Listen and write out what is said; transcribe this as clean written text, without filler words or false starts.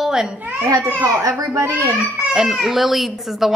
And they had to call everybody, and Lily, this is the